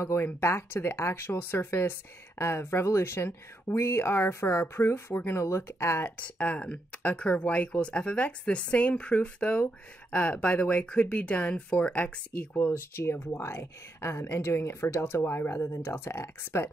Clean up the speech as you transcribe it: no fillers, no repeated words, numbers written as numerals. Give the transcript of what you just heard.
Going back to the actual surface of revolution, we are, for our proof, we're going to look at a curve y equals f of x. The same proof, though, by the way, could be done for x equals g of y, and doing it for delta y rather than delta x. But